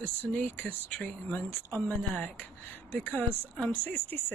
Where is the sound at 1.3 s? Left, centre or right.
Left.